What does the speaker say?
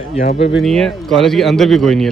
यहाँ पर भी नहीं है, कॉलेज के अंदर भी कोई नहीं है।